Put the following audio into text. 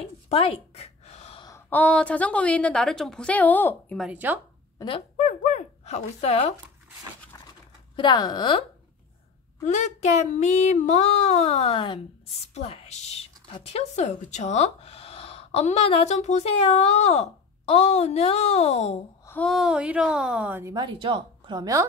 Bike. 자전거 위에 있는 나를 좀 보세요. 이 말이죠. 네, 월월 하고 있어요. 그 다음 Look at me, Mom. Splash. 다 튀었어요. 그쵸? 엄마, 나 좀 보세요. Oh no. 이런 이 말이죠. 그러면